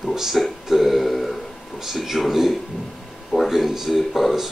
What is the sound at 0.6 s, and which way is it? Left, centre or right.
Burping, centre.